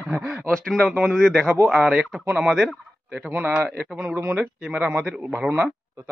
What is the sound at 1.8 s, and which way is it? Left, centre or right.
Speech, centre.